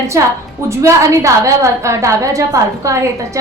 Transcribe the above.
त्यांच्या उजव्या आणि डाव्या ज्या पादुका आहेत त्याच्या.